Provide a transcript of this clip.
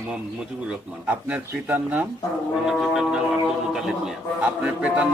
মুজিবুর রহমান। আপনার পিতার নাম? আমার পিতার নাম আব্দুল মুতালিব মিয়া। আপনার পিতার